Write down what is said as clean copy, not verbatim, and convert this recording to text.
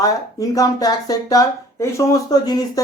Income tax sector, এই সমস্ত জিনিস।